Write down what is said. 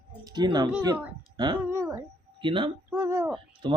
কি নাম কি? হ্যাঁ, কি নাম তোমার?